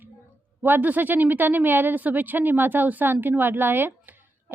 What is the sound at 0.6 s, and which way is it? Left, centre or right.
A woman's voice, right.